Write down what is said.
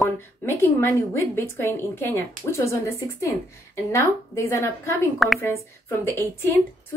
On making money with Bitcoin in Kenya, which was on the 16th. And now there's an upcoming conference from the 18th to